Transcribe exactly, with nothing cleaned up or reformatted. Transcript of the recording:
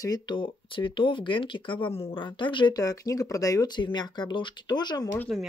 цветов Гэнки Кавамура. Также эта книга продается и в мягкой обложке тоже, можно в